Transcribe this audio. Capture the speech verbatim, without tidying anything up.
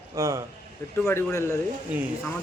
ఆ. పెట్టుబడి కూడా వెళ్ళదు. ఈ సంవత్సరం.